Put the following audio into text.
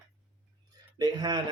เลข 5